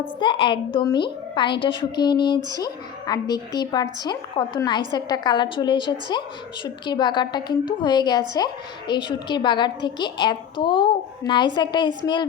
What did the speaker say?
একদমই পানিটা শুকিয়ে নিয়েছি আর দেখতেই পারছেন কত নাইস একটা কালার চলে এসেছে। শুটকির বাগারটা কিন্তু হয়ে গেছে। এই শুটকির বাগার থেকে এত নাইস একটা স্মেল।